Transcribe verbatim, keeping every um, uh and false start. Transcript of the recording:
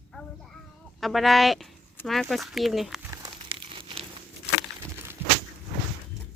เอาได้ เอาไปได้ มาก็สกีมนี่